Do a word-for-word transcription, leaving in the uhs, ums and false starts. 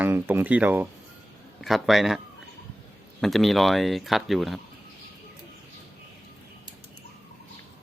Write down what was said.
ตรงที่เรา คัดไว้นะฮะ มันจะมีรอยคัดอยู่นะครับ